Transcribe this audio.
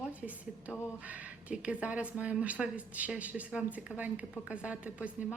Офісі, то тільки зараз маю можливість ще щось вам цікавеньке показати, познімати.